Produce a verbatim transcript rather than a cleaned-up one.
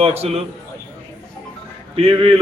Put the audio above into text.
బాక్సులు, టీవీలు.